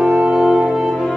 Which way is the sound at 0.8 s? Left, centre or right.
Centre.